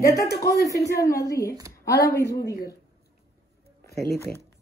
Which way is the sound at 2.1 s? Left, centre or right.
Centre.